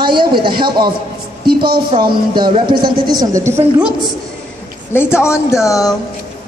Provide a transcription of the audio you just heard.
With the help of people from the representatives from the different groups. Later on, the